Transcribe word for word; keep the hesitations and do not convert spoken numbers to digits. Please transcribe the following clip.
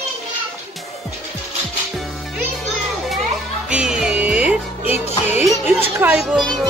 Bir, iki, üç kaybolmuş.